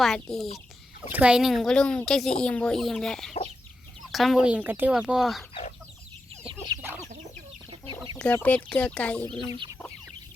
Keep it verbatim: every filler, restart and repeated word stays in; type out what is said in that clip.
วดอีกถ้วยหนึ่งก็ลุงจักสิอิ่มบ่อิ่มแหละ คันบ่อิ่มก็ถือว่าพอ เกลือเป็ดเกลือไก่อีกลุง